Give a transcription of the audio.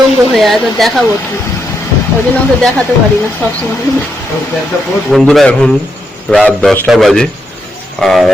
হয়ে আছে, দেখাবো কি, ওই জন্য ওকে দেখাতে পারি না সবসময়। বন্ধুরা, এখন রাত 10টা বাজে আর।